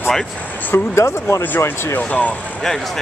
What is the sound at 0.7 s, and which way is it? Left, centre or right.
Speech, left.